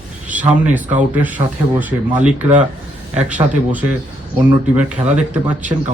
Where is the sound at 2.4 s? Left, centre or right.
Right.